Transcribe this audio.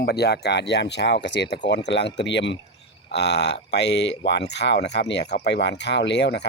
บรรยากาศยามเช้าเกษตรกรกำลังเตรียม ไปหว่านข้าวนะครับเนี่ยเขาไปหว่านข้าวแล้วนะครับ